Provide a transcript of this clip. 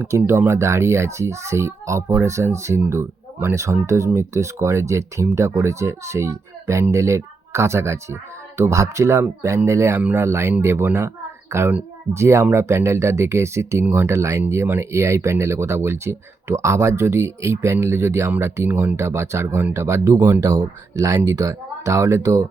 কিন্তু আমরা দাঁড়িয়ে আছি সেই অপারেশন সিন্দুর, মানে সন্তোষ মিত্র স্কোয়ারে যে থিমটা করেছে সেই প্যান্ডেলের কাছাকাছি। তো ভাবছিলাম প্যান্ডেলে আমরা লাইন দেব না, কারণ যে আমরা প্যান্ডেলটা দেখে এসেছি 3 ঘন্টা লাইন দিয়ে, মানে এআই প্যান্ডেলের কথা বলছি। তো আবার যদি এই প্যান্ডেলে যদি আমরা 3 ঘন্টা বা 4 ঘন্টা বা 2 ঘন্টা হোক লাইন দিতে হয়, তাহলে তো।